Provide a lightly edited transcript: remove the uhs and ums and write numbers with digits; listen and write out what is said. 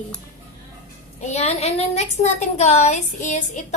Ayan, and then next natin guys is ito.